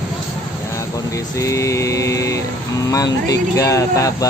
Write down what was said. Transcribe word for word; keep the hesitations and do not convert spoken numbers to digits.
Ya, kondisi M A N tiga Tabanan.